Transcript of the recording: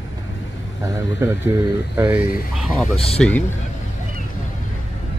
And we're going to do a harbour scene.